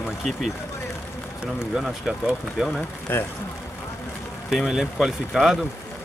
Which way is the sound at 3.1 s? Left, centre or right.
Left.